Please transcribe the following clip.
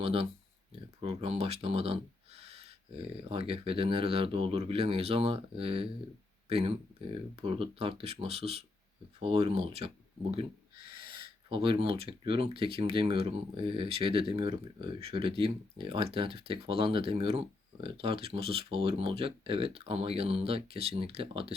Program başlamadan AGF'de nerelerde olur bilemeyiz ama benim burada tartışmasız favorim olacak bugün. Favorim olacak diyorum. Tekim demiyorum. Şey de demiyorum. Şöyle diyeyim. Alternatif tek falan da demiyorum. Tartışmasız favorim olacak. Evet ama yanında kesinlikle Ateş.